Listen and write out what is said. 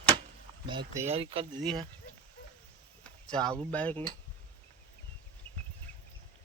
Bike તૈયારી કરી દીધી છે, ચાલુ બાઇકની.